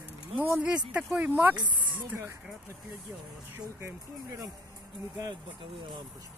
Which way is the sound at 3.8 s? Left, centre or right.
Right.